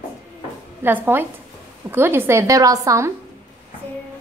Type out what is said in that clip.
Last point. Good. You say there are some.